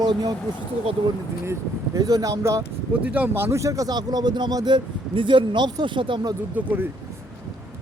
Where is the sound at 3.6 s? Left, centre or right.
Right.